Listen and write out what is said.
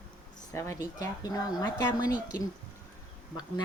สวัสดีจ้าพี่น้องมาจ้ามื้อนี้กิน บัก